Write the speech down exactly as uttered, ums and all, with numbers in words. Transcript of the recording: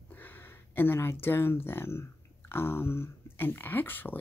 And then I domed them. Um, and actually,